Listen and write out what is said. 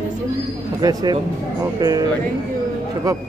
Oke, sip. Oke. Cukup.